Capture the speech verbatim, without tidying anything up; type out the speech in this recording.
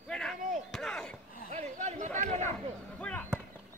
Dale, dale, matalo al arco. ¡Fuera!